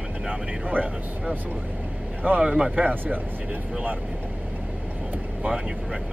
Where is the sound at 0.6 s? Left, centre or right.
Right.